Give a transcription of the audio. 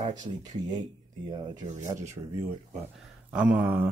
Actually create the jewelry. I just review it, but I'm